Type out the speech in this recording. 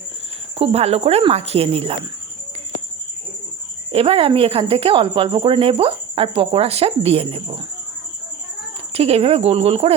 খুব ভালো করে মাখিয়ে নিলাম। এবার আমি এখান থেকে অল্প অল্প করে নেব আর পকোড়ার শেপ দিয়ে নেব। ঠিক এইভাবে গোল গোল করে।